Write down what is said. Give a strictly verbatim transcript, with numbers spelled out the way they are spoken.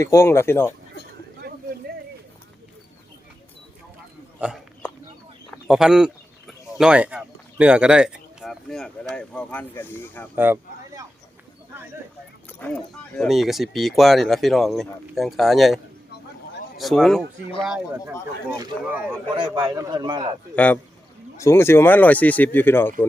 โค้งแล้วพี่น้อง อ่ะ พอพัน น้อย เนื้อก็ได้ ครับเนื้อก็ได้พอพันธุ์ก็ดีครับ ครับ ตัวนี้ก็สิปีกว่านี่ละพี่น้องนี่แข้งขาใหญ่ สูง ลูกซีไว้ว่าท่านเจ้าของเพิ่นว่าบ่ได้ใบน้ำเพิ่นมาหรอก ครับ สูงก็สิประมาณร้อยสี่สิบอยู่พี่น้องตัว